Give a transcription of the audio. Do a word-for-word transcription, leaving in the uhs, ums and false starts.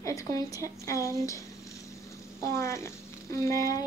It's going to end on May.